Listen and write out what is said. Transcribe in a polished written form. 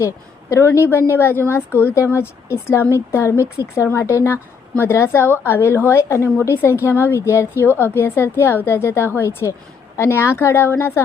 રોડની બંને બાજુમાં સ્કૂલ તેમજ ઇસ્લામિક ધાર્મિક શિક્ષણ માટેના મદ્રાસાઓ આવેલ હોય અને મોટી સંખ્યામાં વિદ્યાર્થીઓ અભ્યાસ અર્થે આવતા જતા હોય છે અને આ ખાડાઓના.